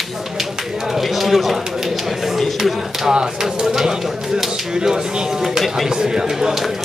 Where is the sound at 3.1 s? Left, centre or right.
Right.